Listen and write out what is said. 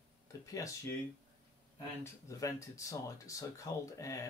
The PSU and the vented side, so cold air